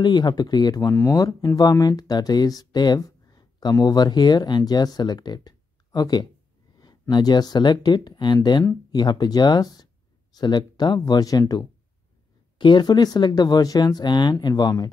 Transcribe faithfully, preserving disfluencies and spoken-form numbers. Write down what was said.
You have to create one more environment, that is dev. Come over here and just select it. Okay, now just select it and then you have to just select the version two. Carefully select the versions and environment.